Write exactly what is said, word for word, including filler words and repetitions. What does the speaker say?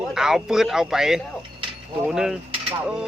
เอาปืดเอาไป ตัวหนึง